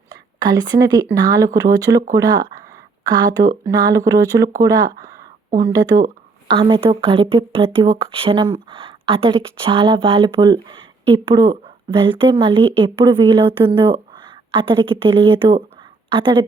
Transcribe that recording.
కలిసినది 4 రోజులు కూడా కాదు, 4 రోజులు కూడా ఉండదు. ఆమెతో గడిపే ప్రతి ఒక్క క్షణం అతడికి చాలా వాల్యుబుల్. ఇప్పుడు వెళ్తే మళ్ళీ ఎప్పుడు వీలవుతుందో అతడికి తెలియదు. అతడి.